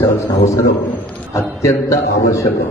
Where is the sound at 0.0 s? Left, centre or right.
Left.